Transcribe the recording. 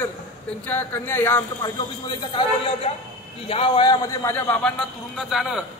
त्यांच्या कन्या ह्या आमच्या पार्टी ऑफिसमध्ये एकदा काय बोलल्या होत्या की ह्या वयामध्ये माझ्या बाबांना तुरुंगात जाणं.